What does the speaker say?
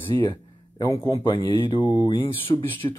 É um companheiro insubstituível.